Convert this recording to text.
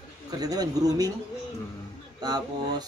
Kaya naman, grooming. Tapos,